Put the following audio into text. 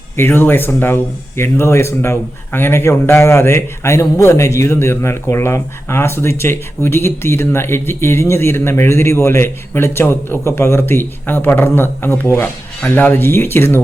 70 വയസ്സുണ്ടാകും, 80 വയസ്സുണ്ടാകും. അങ്ങനെയൊക്കെ ഉണ്ടാകാതെ അതിന് മുമ്പ് തന്നെ ജീവിതം തീർന്നാൽ കൊള്ളാം. ആസ്വദിച്ച് ഉരുകിത്തീരുന്ന എരിഞ്ഞു തീരുന്ന മെഴുതിരി പോലെ വെളിച്ചം ഒക്കെ പകർത്തി അങ്ങ് പടർന്ന് അങ്ങ് പോകാം. അല്ലാതെ ജീവിച്ചിരുന്നു.